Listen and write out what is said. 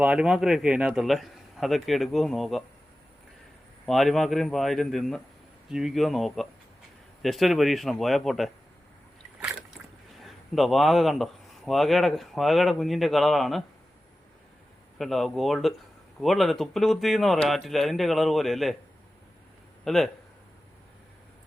പാലുമാക്രയൊക്കെ അതിനകത്തുള്ള അതൊക്കെ എടുക്കുമോ നോക്കാം. പാലുമാക്രയും പാലും തിന്ന് ജീവിക്കുമോ നോക്കാം. ജസ്റ്റ് ഒരു പരീക്ഷണം പോയാൽ പോട്ടെ. ഉണ്ടോ വാഗ കണ്ടോ? വാഗയുടെ കുഞ്ഞിന്റെ കളറാണ് കണ്ടോ. ഗോൾഡല്ല, തുപ്പൽ കുത്തി എന്ന് പറയാം ആറ്റില്ല, അതിന്റെ കളർ പോലെ അല്ലേ? അല്ലേ?